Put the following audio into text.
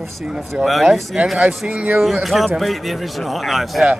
Seen of the Hot Knives, and I've seen you. You can't beat the original Hot Knives. Yeah.